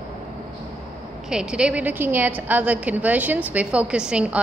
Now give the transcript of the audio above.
Okay, today we're looking at other conversions. We're focusing